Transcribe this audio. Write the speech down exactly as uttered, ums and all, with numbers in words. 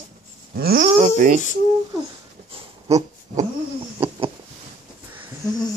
Fluffy.